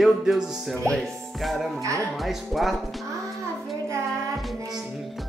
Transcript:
Meu Deus do céu, velho. Caramba, não mais, 4. Ah, verdade, né? Sim, então.